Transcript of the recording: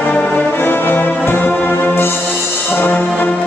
(no speech)